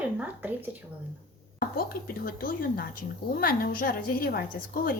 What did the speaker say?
На 30 хвилин. А поки підготую начинку. У мене вже розігрівається сковорідка.